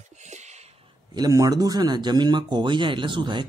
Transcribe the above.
એટલે મળદું છે ને જમીનમાં કોવાઈ જાય એટલે શું થાય?